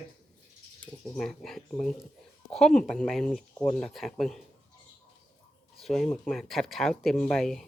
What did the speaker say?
มากเบิ่งคมปันใบมีโกนล่ะค่ะเบิ่ง สวยมากๆขัดขาวเต็มใบ